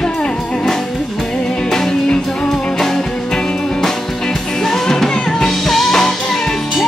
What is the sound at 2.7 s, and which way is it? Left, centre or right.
Music, centre.